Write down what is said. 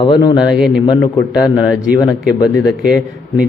ಅವನು ನನಗೆ ನಿಮ್ಮನ್ನು ಕೊಟ್ಟ, ನನ್ನ ಜೀವನಕ್ಕೆ ಬಂದಿದ್ದಕ್ಕೆ.